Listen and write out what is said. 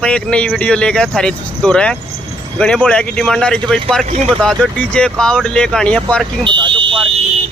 एक नई वीडियो लेकर थारे दो रहे घने बोले की डिमांड आ रही थी भाई, पार्किंग बता दो, डीजे कावड़ लेकर आनी है, पार्किंग बता दो, पार्किंग।